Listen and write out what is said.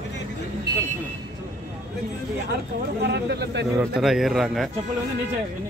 ஒரு ஒருத்தராக ஏறுறாங்க.